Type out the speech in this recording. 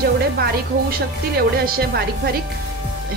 जेवढे बारीक होऊ शकतील एवढे असे बारीक बारीक.